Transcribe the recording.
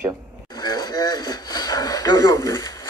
예, 여기.